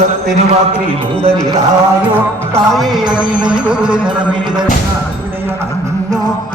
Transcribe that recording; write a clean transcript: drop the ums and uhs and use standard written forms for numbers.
രാത്രി ഭൂതരിതായോ തായേ അടിയണை വെറുതെ നിറമിഴി. അഞ്ഞോ.